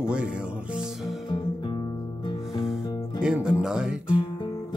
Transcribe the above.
Wales in the night.